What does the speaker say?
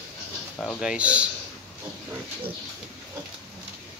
Wow guys.